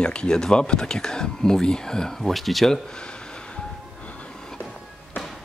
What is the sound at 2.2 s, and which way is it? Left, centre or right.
Speech, centre.